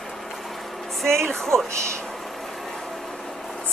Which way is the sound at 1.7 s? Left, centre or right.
Right.